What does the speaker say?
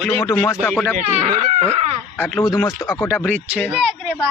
આટલું મોટું મસ્ત અકોટા, આટલું બધું મસ્ત અકોટા બ્રિજ છે.